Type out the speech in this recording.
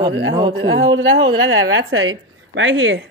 I hold it. I hold it. I hold it. I got it. I tell you. Right here.